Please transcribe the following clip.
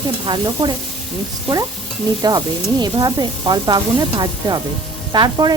ভালো করে মিক্স করে নিতে হবে। নিয়ে এভাবে অল্প আগুনে ভাজতে হবে। তারপরে।